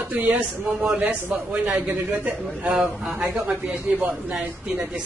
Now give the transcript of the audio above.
2 years, more or less, about when I graduated, I got my PhD about 1997.